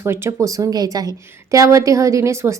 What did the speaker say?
स्वच्छ पुसून घ्यायचं आहे. त्यावरती हळदीने स्वस्त.